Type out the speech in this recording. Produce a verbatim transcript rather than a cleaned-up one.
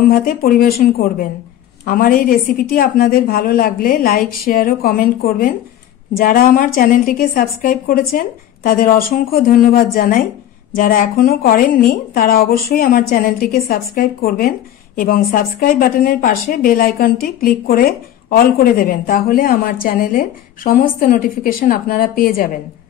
ভাতে পরিবেশন করবেন। আমার এই রেসিপিটি আপনাদের ভালো লাগলে লাইক, শেয়ার ও কমেন্ট করবেন। যারা আমার চ্যানেলটিকে সাবস্ক্রাইব করেছেন তাদের অসংখ্য ধন্যবাদ জানাই। যারা এখনও করেননি তারা অবশ্যই আমার চ্যানেলটিকে সাবস্ক্রাইব করবেন এবং সাবস্ক্রাইব বাটনের পাশে বেল আইকনটি ক্লিক করে অল করে দেবেন, তাহলে আমার চ্যানেলের সমস্ত নোটিফিকেশন আপনারা পেয়ে যাবেন।